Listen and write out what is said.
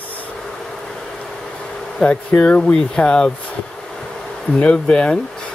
Back here we have no vent.